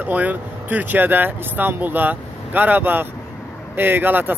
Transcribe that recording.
Oyun Türkiyədə, İstanbulda, Qarabağ, Galatasaray.